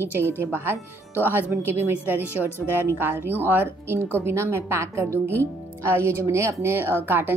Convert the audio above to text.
चाहिए थे बाहर। तो हस्बैंड के भी मैं इस तरह से शर्ट्स वगैरह निकाल रही हूँ और इनको भी ना मैं पैक कर दूँगी। ये जो मैंने अपने कार्टन।